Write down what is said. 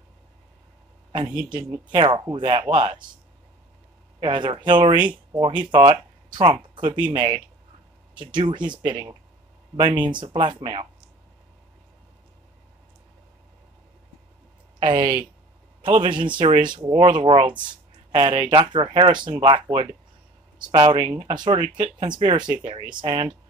And he didn't care who that was. Either Hillary or he thought Trump could be made to do his bidding by means of blackmail. A television series, War of the Worlds, had a Dr. Harrison Blackwood spouting assorted conspiracy theories, and